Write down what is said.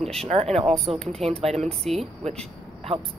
Conditioner, and it also contains vitamin C, which helps